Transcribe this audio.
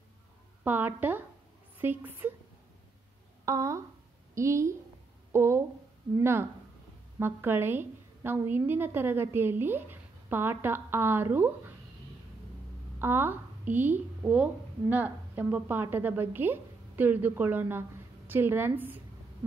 ಪಾಠ 6, ಅ E O ನ. ಮಕ್ಕಳೇ, ನಾವು ಇಂದಿನ ತರಗತಿಯಲ್ಲಿ ಪಾಠ 6 ಅ ಇ ಓ ನ ಎಂಬ ಪಾಠದ ಬಗ್ಗೆ ತಿಳಿದುಕೊಳ್ಳೋಣ. ಚಿಲ್ಡ್ರನ್ಸ್.